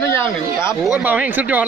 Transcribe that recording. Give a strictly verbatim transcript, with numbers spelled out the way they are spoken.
โอ้ยเบาแห้งสุดยอด.